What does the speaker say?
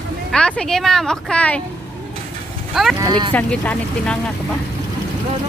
Ah, sige ma'am, okay. Maligsan kita ni tinanga ka ba?